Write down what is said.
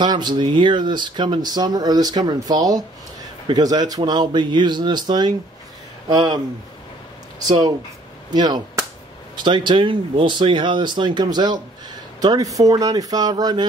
Times of the year this coming summer or this coming fall, because that's when I'll be using this thing. So, you know, stay tuned. We'll see how this thing comes out. $34.95 right now.